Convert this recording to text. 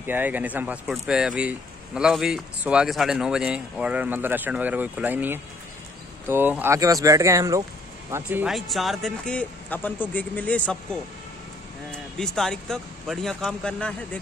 क्या है Ganesham fast food पे अभी मतलब अभी सुबह के 9:30 बजे हैं और मतलब रेस्टोरेंट वगैरह कोई खुला ही नहीं है, तो आके बस बैठ गए हैं हम लोग। बाकी भाई 4 दिन के अपन को गिग मिले सबको, 20 तारीख तक बढ़िया काम करना है।